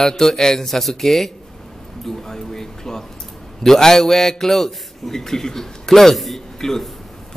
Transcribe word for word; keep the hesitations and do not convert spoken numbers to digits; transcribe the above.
Naruto and Sasuke. Do I wear cloth? Do I wear clothes? Clothes. Clothes. Cloth.